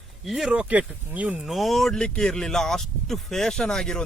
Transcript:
ಈ ರಾಕೆಟ್ ನೀವು ನೋಡ್ಲಿಕ್ಕೆ ಇರಲಿಲ್ಲ, ಅಷ್ಟು ಫ್ಯಾಷನ್ ಆಗಿರೋ.